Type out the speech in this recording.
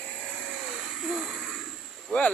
Well.